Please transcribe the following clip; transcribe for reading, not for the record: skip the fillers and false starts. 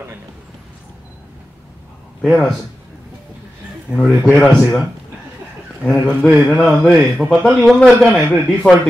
பேராசை, என்னுடைய பேராசை தான். எனக்கு வந்து என்னன்னா வந்து எப்போ பார்த்தாலும் இவன் தான் இருக்கானே, எப்படி டிஃபால்ட்.